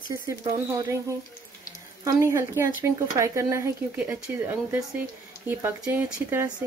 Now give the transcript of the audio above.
अच्छे से ब्राउन हो रहे हैं। हमने हल्की आंच में इनको फ्राई करना है क्योंकि अच्छे अंदर से ये पक जाए अच्छी तरह से।